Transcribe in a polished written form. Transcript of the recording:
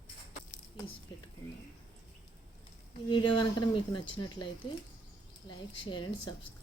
తీసి పెట్టుకుందాం. ఈ వీడియో కనుక మీకు నచ్చినట్లయితే like, share and subscribe.